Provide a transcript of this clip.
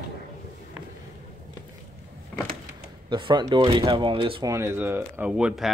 The front door you have on this one is a wood panel.